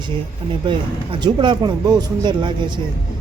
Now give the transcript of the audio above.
છે. અને ભાઈ, આ ઝૂંપડા પણ બહુ સુંદર લાગે છે.